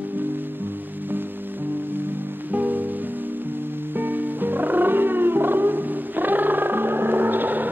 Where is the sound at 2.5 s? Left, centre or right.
Right.